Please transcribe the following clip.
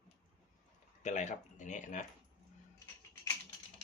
เป็นไรครับทีนี้นะ